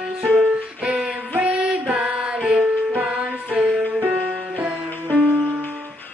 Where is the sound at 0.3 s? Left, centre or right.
Right.